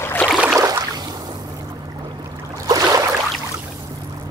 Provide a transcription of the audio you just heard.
(no speech)